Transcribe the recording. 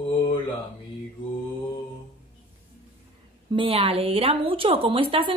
Hola, amigo. Me alegra mucho. ¿Cómo estás en